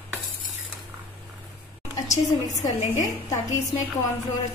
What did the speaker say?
अच्छे से मिक्स कर लेंगे ताकि इसमें कॉर्नफ्लोर।